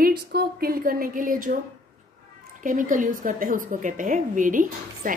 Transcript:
Weeds को किल करने के लिए जो केमिकल यूज करते हैं उसको कहते हैं वीडीसाइड।